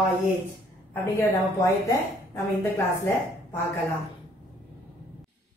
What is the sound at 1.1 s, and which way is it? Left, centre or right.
Speech, centre.